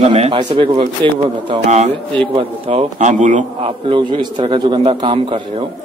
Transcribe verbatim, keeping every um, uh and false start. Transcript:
मैं। भाई साहब एक बात एक बात बताओ हाँ। मुझे एक बात बताओ। हाँ बोलो। आप लोग जो इस तरह का जो गंदा काम कर रहे हो।